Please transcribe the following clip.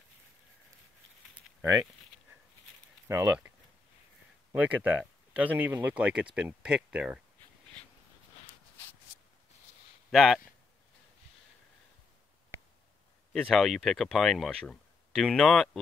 All right. Now look. Look at that. It doesn't even look like it's been picked there. That is how you pick a pine mushroom. Do not